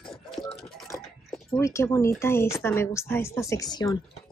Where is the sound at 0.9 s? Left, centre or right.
Centre.